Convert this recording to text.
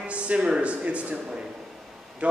Simmers instantly.